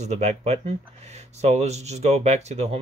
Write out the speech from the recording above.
Is the back button. So let's just go back to the home.